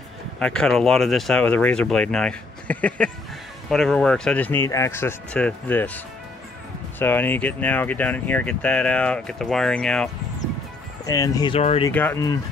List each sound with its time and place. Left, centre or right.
0.4 s speech: centre
7.0 s speech: centre
11.1 s speech: centre
11.9 s speech: centre